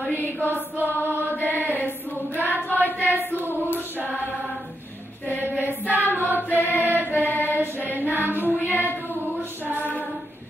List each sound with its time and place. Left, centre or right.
0.2 s mantra: left
2.3 s child singing: right
2.8 s choir: left
5.6 s choir: right
6.2 s choir: left
7.1 s mantra: left
7.4 s mantra: right
8.0 s a sound: right
8.7 s female singing: left